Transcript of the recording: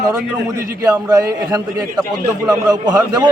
নরেন্দ্র মোদীজিকে আমরা এখান থেকে একটা পদ্মফুল আমরা উপহার দেব।